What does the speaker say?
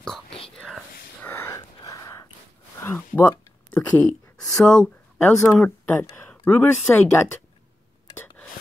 What? Okay, so I also heard that rumors say that.